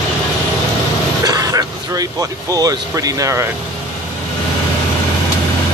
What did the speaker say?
3.4 is pretty narrow.